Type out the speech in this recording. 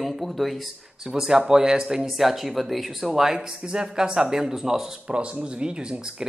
1x2. Se você apoia esta iniciativa, deixe o seu like. Se quiser ficar sabendo dos nossos próximos vídeos, inscreva.